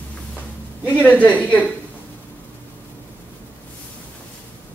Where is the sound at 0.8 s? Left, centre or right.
Centre.